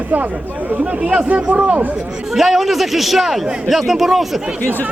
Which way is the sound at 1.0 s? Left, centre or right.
Right.